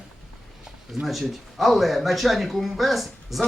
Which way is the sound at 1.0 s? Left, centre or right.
Centre.